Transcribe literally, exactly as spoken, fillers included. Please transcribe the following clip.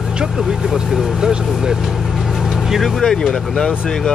ちょっと吹いてますけど、大したことないです。昼ぐらいにはなんか南西が。